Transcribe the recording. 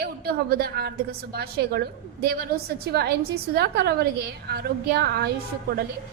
ಹುಟ್ಟುಹಬ್ಬದ ಹಾರ್ದಿಕ ಶುಭಾಶಯಗಳು. ದೇವರು ಸಚಿವ MC Sudhakar ಅವರಿಗೆ ಆರೋಗ್ಯ, ಆಯುಷ್ಯ ಕೊಡಲಿ.